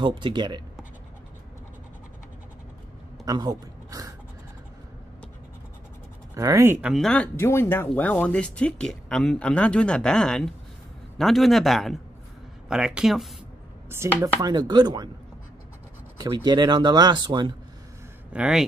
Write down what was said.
Hope to get it. I'm hoping. All right, I'm not doing that well on this ticket. I'm not doing that bad. Not doing that bad. But I can't seem to find a good one. Can we get it on the last one? All right.